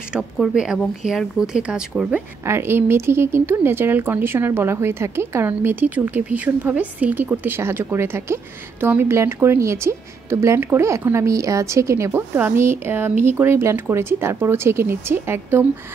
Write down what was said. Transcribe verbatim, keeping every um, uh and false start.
Stop করবে এবং hair গ্রোথে কাজ করবে। আর এই মেথিকে কিন্তু ন্যাচারাল কন্ডিশনার বলা হয়ে থাকে, কারণ মেথি চুলকে ভীষণভাবে সিল্কি করতে সাহায্য করে থাকে। তো আমি ব্লেন্ড করে নিয়েছি। তো ব্লেন্ড করে এখন আমি ছেঁকে নেব। তো আমি মিহি করেই ব্লেন্ড করেছি, তারপরও ছেঁকে নিচ্ছি একদম।